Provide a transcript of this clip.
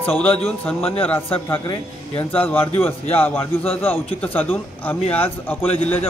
14 जून सन्मान्य राजसाहेब ठाकरे यांचा आज वाढदिवस. या वाढदिवसाचं औचित्य साधून आम्ही आज अकोला जिल्ह्याच्या.